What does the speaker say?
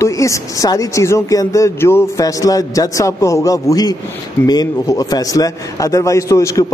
तो इस सारी चीज़ों के अंदर जो फैसला जज साहब का होगा वही मेन फैसला है, अदरवाइज़ तो इसके ऊपर।